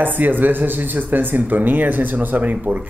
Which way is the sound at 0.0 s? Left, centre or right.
Right.